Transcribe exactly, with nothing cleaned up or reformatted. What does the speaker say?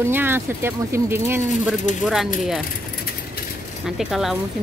Setiap musim dingin berguguran dia. Nanti kalau musim